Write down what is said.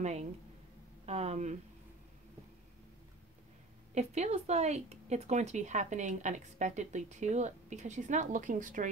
It feels like it's going to be happening unexpectedly too, because she's not looking straight.